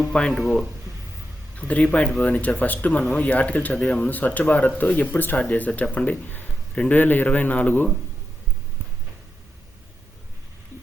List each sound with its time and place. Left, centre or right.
0.0 s speech: centre
1.5 s speech: left